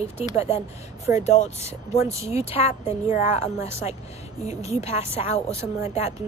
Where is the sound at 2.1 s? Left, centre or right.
Centre.